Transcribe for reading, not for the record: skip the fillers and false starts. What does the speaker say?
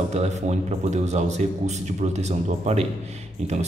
O telefone para poder usar os recursos de proteção do aparelho. Então.